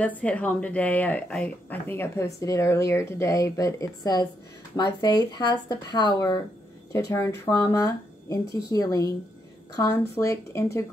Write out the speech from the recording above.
This hit home today. I think I posted it earlier today, but it says, "My faith has the power to turn trauma into healing, conflict into